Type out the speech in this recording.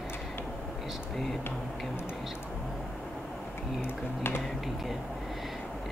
इस पे आके मैंने इसको ये कर दिया है, ठीक है।